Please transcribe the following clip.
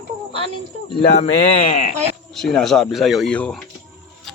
Kanin to. Lami. Sinasabi sa'yo, iho.